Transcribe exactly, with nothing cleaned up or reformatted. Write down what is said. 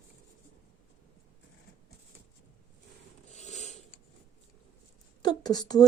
Тобто створюємо.